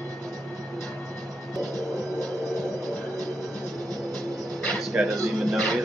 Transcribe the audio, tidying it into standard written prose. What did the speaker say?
This guy doesn't even know either.